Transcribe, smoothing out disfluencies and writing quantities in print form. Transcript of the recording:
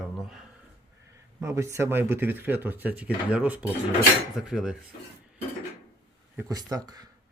Мабуть, це має бути відкрито, це тільки для розпилу, закрили. Якось так.